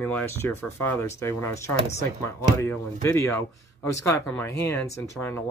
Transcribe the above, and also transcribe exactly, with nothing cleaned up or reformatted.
Last year for Father's Day, when I was trying to sync my audio and video, I was clapping my hands and trying to